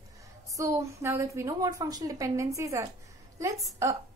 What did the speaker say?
So now that we know what functional dependencies are, let's